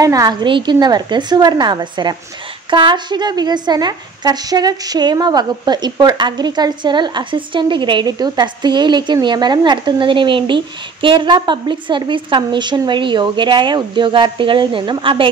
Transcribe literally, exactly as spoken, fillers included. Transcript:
ആഗ്രഹിക്കുന്നവർക്ക് സുവർണാവസരം. കാർഷിക വികസന കർഷക ക്ഷേമ വകുപ്പ് ഇപ്പോൾ agricultural assistant grade two തസ്തികയിലേക്ക് നിയമനം നടത്തുന്നതിന് വേണ്ടി കേരള public service commission വഴി യോഗ്യരായ ഉദ്യോഗാർത്ഥികളിൽ നിന്നും അപേക്ഷ.